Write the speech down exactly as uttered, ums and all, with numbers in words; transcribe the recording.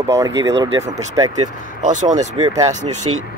But I want to give you a little different perspective. Also on this rear passenger seat,